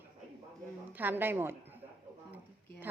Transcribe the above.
ทำได้หมด ทำทุกอย่าง